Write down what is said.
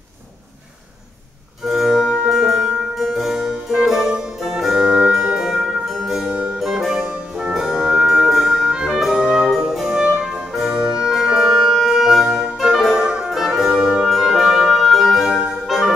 (no speech)